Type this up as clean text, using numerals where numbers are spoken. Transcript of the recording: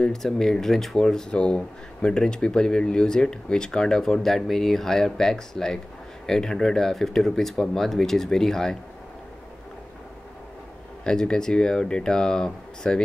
It's a mid-range phone, so mid-range people will use it, which can't afford that many higher packs like 850 rupees per month, which is very high. As you can see, we have data saving.